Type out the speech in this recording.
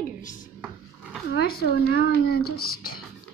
Alright, so now I'm gonna just